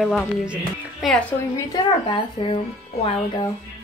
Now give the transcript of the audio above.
Loud music. Yeah, so we redid our bathroom a while ago.